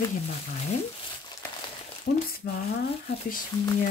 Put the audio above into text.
Hier mal rein. Und zwar habe ich mir